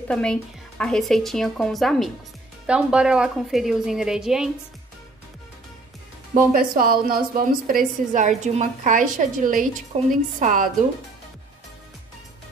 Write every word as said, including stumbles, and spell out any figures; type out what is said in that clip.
Também a receitinha com os amigos. Então, bora lá conferir os ingredientes? Bom, pessoal, nós vamos precisar de uma caixa de leite condensado.